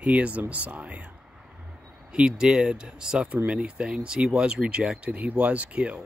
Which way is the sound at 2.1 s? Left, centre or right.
Centre.